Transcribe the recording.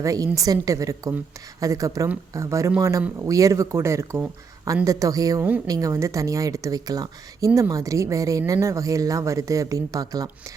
Incentive இருக்கும், அதுக்கப்புறம் வருமானம் உயர்வு கூட இருக்கும். அந்த தொகையவும் நீங்கள் வந்து தனியாக எடுத்து வைக்கலாம். இந்த மாதிரி வேறு என்னென்ன வகையெல்லாம் வருது அப்படின்னு பார்க்கலாம்.